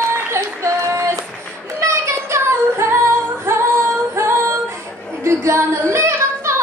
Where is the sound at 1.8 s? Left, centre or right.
Right.